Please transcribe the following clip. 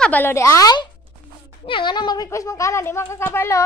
Kabalo di ay? Nya nga na mag-request man ka na, di man kakabalo.